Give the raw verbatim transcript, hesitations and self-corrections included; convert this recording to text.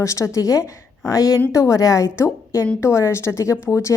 ಅಷ್ಟೊತ್ತಿಗೆ ಎಂಟೂವರೆ ಆಯಿತು. ಎಂಟೂವರೆ ಅಷ್ಟೊತ್ತಿಗೆ ಪೂಜೆ.